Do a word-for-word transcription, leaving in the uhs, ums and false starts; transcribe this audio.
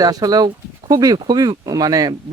আসলেও খুবই খুবই মানে।